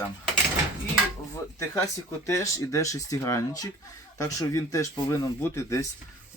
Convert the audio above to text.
І в Техасіку теж іде шестигранничок, так що він теж повинен бути десь.